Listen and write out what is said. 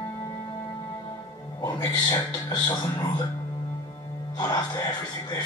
Won't accept a southern ruler. Not after everything they've